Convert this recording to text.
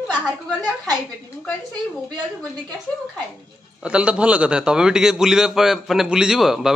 ବାହାରକୁ ଗଲେ ଆଉ ଖାଇବେନି। ମୁଁ କହିଲି ସେଇ ମୁଁ ବି ଯାଉଛି ବୁଲିକି ଆସିବି, ମୁଁ ଖାଇବିନି। ଆଉ ତାହେଲେ ତ ଭଲ କଥା, ତମେ ବି ଟିକେ ବୁଲିବା ମାନେ ବୁଲିଯିବ ବାବା।